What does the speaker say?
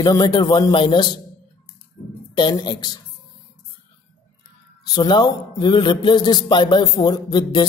Denominator 1 minus tan x. So now we will replace this pi by 4 with this.